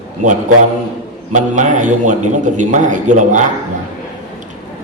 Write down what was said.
งวดก่อนมันมาอยู่ งวดนี้มันก็สิมาอีกอยู่ละวะ